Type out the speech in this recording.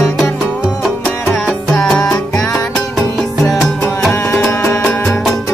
Denganmu merasakan ini semua.